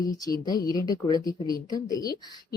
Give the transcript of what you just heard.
சேர்ந்த 2 குழந்தைகளின் தந்தை.